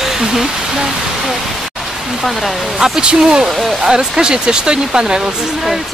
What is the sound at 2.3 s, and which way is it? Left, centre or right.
Speech, centre.